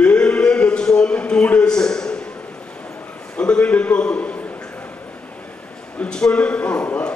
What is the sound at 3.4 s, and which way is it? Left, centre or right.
Speech, centre.